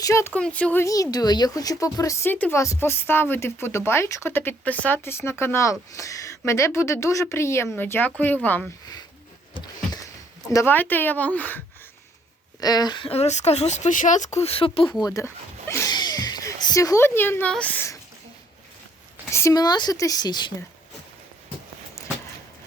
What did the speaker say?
Початком цього відео я хочу попросити вас поставити вподобайку та підписатись на канал. Мене буде дуже приємно, дякую вам. Давайте я вам розкажу спочатку, що погода. Сьогодні у нас 17 січня.